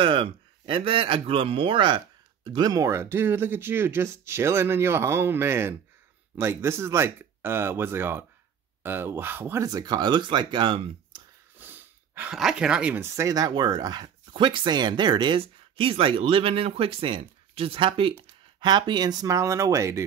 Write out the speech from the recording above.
And then a Glimmora. Glimmora, dude, look at you, just chilling in your home, man. Like, this is like, what's it called? What is it called? It looks like, I cannot even say that word. Quicksand, there it is. He's like living in quicksand. Just happy, happy and smiling away, dude.